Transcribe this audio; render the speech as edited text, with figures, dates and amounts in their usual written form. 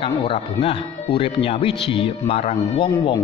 Kang ora bungah urip nyawiji marang wong-wong.